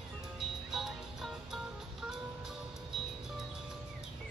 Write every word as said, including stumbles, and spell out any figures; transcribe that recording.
(no speech)